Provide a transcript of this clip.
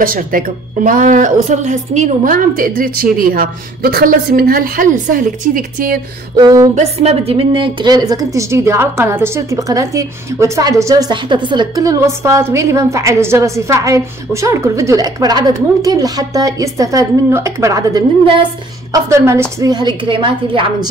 بشرتك وما وصل لها سنين وما عم تقدري تشيليها، بتخلصي من هالحل سهل كتير كتير. وبس ما بدي منك غير إذا كنت جديدة على القناة تشتركي بقناتي وتفعلي الجرس لحتى تصلك كل الوصفات، واللي ما مفعل الجرس يفعل، وشاركوا الفيديو لأكبر عدد ممكن لحتى يستفاد منه أكبر عدد من الناس، أفضل ما نشتري هالكريمات اللي عم.